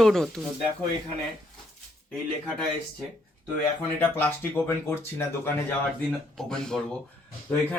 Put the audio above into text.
নতুন। তো দেখো এখানে এই লেখাটা এসছে। তো এখন এটা প্লাস্টিক ওপেন করছি না, দোকানে যাওয়ার দিন ওপেন করব। তো এখানে।